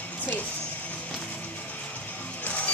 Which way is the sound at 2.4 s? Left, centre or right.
Left.